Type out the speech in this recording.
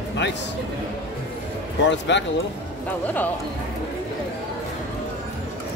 Nice. Brought us back a little. A little.